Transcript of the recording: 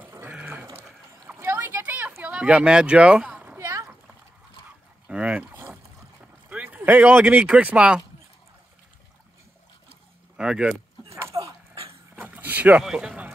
Joey, get to your feel that We got Mad Joe? Yeah. All right. Hey, hold on, give me a quick smile. All right, good. Joe.